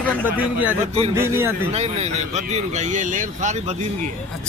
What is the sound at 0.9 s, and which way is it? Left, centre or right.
Speech, centre.